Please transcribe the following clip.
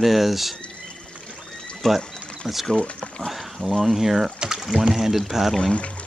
It is. But let's go along here, one-handed paddling.